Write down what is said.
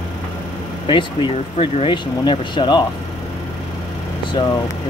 Basically, your refrigeration will never shut off. So